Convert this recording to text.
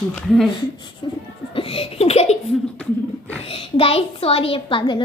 Guys sorry, ये पागल।